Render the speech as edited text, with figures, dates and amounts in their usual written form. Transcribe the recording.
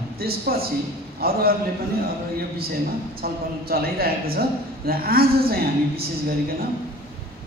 त्यसपछि अरू अरूले पनि अब यो विषयमा छलफल चलाइरहेको छ र आज चाहिँ हामी विशेष गरिकन।